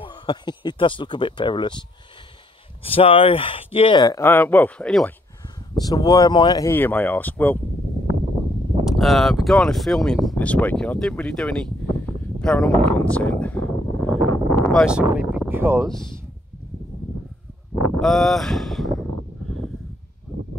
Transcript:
It does look a bit perilous. So, yeah, well, anyway. So why am I out here, you may ask? Well, regarding filming this weekend, I didn't really do any paranormal content. Basically because